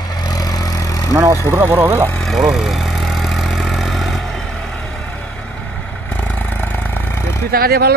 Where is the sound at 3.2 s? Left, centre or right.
Centre.